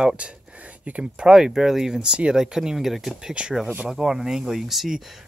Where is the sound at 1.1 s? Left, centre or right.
Centre.